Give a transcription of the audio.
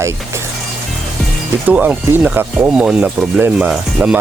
Ito ang pinaka-common na problema na.